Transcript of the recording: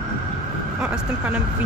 O, a z tym panem w